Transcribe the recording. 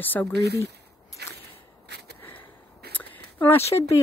So greedy. Well, I should be